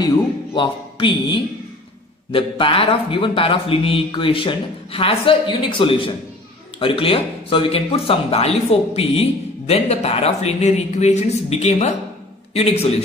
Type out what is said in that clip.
Of P, the pair of given pair of linear equation has a unique solution. Are you clear? So we can put some value for P, then the pair of linear equations became a unique solution.